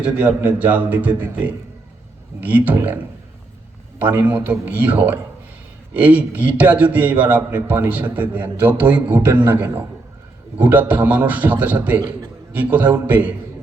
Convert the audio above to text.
যদি আপনি জাল দিতে দিতে ঘি তোলেন, পানির মতো ঘি হয়, এই ঘিটা যদি এইবার আপনি পানির সাথে দেন, যতই ঘুটেন না কেন, গুটা থামানোর সাথে সাথে ঘি কোথায় উঠবে?